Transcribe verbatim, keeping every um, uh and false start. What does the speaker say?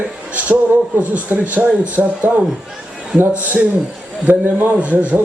Щороку зустрічаються там, над цим, де нема вже жодного.